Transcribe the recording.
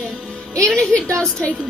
Even if it does take